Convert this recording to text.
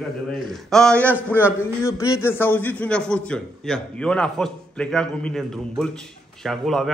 De la ele. A, ia spune, eu, prieten, să auziți unde a fost Ion. Ia. Ion a fost plecat cu mine într-un bâlci și acolo avea.